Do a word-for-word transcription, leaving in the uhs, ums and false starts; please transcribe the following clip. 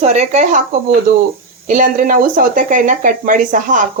ಸೊರೆಕಾಯಿ ಹಾಕೋಬಹುದು, ಇಲ್ಲಾಂದ್ರೆ ನಾವು ಸೌತೆಕಾಯಿನ ಕಟ್ ಮಾಡಿ ಸಹ ಹಾಕೋ.